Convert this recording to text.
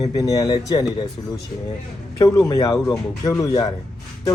ပင်နေရလဲကြက်နေတယ်ဆိုလို့ရှိရင်ဖြုတ်လို့မရဘူးတော့မဟုတ်ဖြုတ်လို့ရတယ်။